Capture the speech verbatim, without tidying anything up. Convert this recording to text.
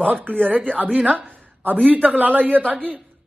बहुत क्लियर है कि अभी ना, अभी तक लाला ये था कि।